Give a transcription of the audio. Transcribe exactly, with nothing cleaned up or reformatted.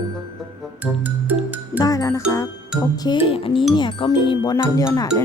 ได้แล้วนะครับ โอเค อันนี้เนี่ยก็มีโบนัสเรียวหนะด้วย